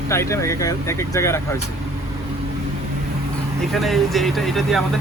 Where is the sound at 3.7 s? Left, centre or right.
Centre.